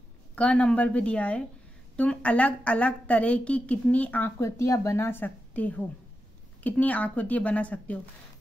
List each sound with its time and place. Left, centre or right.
0.4 s a woman's voice: centre
4.4 s speech: left
4.9 s a woman's voice: left